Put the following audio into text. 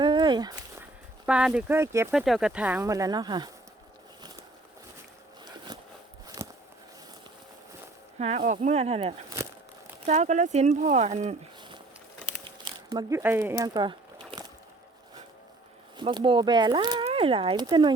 ย ป่าที่เคยเก็บเขาเจ้ากระถางหมดแล้วเนาะค่ะ หาออกเมื่อท่านแหละ สาวกาฬสินธุ์พ่ออัน บักยุไอ้ยังก็ บักโบแบหลายหลายวิตาหน่วย